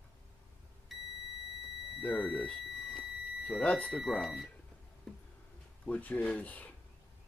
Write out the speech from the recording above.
There it is. So that's the ground, which is